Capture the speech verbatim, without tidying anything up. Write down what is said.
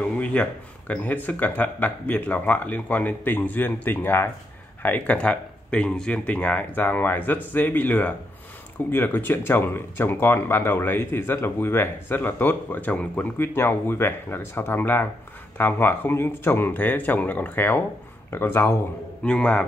Nguy hiểm, cần hết sức cẩn thận, đặc biệt là họa liên quan đến tình duyên tình ái. Hãy cẩn thận, tình duyên tình ái ra ngoài rất dễ bị lừa. Cũng như là cái chuyện chồng, chồng con ban đầu lấy thì rất là vui vẻ, rất là tốt, vợ chồng quấn quýt nhau vui vẻ là cái sao tham lang, tham họa. Không những chồng thế, chồng lại còn khéo, lại còn giàu, nhưng mà.